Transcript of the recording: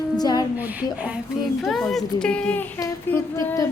যার মধ্যে অফুরন্ত পজিটিভিটি। প্রত্যেকটা।